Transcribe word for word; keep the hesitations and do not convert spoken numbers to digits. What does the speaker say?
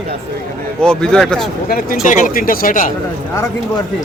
ও, ভিতরে একটা ওখানে তিনটা, এখানে তিনটা, ছয়টা। আরো কিনবো আর কি।